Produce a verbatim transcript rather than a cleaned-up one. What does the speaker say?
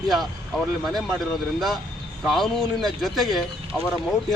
ಅವರಲ್ಲಿ ಮನೆ ಮಾಡಿರೋದ್ರಿಂದ ಕಾನೂನಿನ ಜೊತೆಗೆ ಅವರ ಮೌಢ್ಯ.